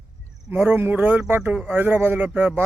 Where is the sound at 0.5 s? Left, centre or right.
Right.